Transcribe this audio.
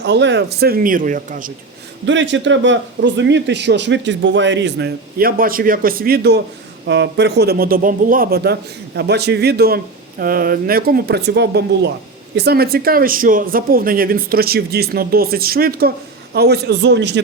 Але все в міру, як кажуть. До речі, треба розуміти, що швидкість буває різною. Я бачив якось відео, переходимо до Бамбулаба, да? Я бачив відео, на якому працював Бамбулаб. І саме цікаве, що заповнення він строчив дійсно досить швидко, а ось зовнішні